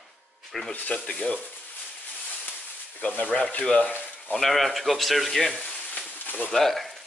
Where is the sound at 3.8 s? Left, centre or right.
Left.